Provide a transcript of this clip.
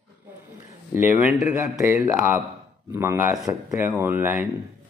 Lavender का तेल आप मंगा सकते हैं ऑनलाइन।